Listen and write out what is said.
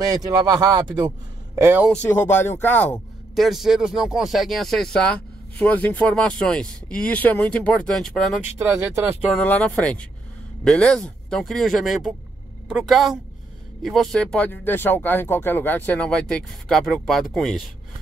Em Lava Rápido, ou se roubarem o carro, terceiros não conseguem acessar suas informações. E isso é muito importante para não te trazer transtorno lá na frente. Beleza? Então cria um Gmail pro carro e você pode deixar o carro em qualquer lugar que você não vai ter que ficar preocupado com isso.